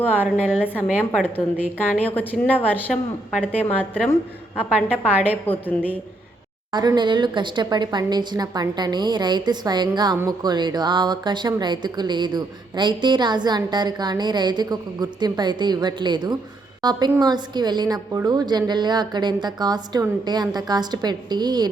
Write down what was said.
6 నెలల సమయం పడుతుంది. కానీ ఒక చిన్న వర్షం పడితే మాత్రం ఆ పంట పాడైపోతుంది. 6 నెలలు కష్టపడి పండించిన పంటని రైతు స్వయంగా అమ్ముకోలేడు. ఆ అవకాశం రైతుకు లేదు. రైతే రాజు అంటారు కానీ రైతుకు ఒక గుర్తింపు అయితే ఇవ్వట్లేదు. షాపింగ్ మాల్స్కి వెళ్ళినప్పుడు జనరల్గా అక్కడ ఎంత కాస్ట్ ఉంటే అంత కాస్ట్ పెట్టి.